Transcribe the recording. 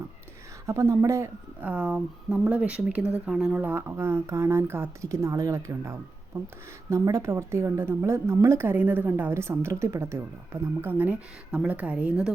അപ്പം നമ്മൾ വിഷമിക്കുന്നത് കാണാൻ കാത്തിരിക്കുന്ന ആളുകളൊക്കെ ഉണ്ടാവും. അപ്പം നമ്മുടെ പ്രവൃത്തി കൊണ്ട് നമ്മൾ കരയുന്നത് കണ്ട് അവർ സംതൃപ്തിപ്പെടത്തേ ഉള്ളൂ. അപ്പം നമുക്കങ്ങനെ നമ്മൾ കരയുന്നത്.